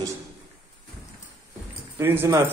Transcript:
Birinci mərtəbə.